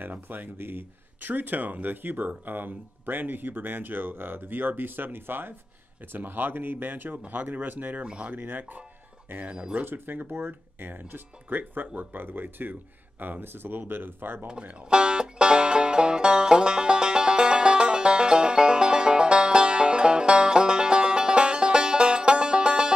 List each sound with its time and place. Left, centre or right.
0.0 s speech: right
8.0 s speech: right
8.3 s speech: right
9.4 s speech: right
9.8 s speech: right
14.9 s music: right